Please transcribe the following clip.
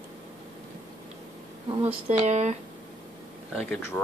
Almost there. Like a drawer.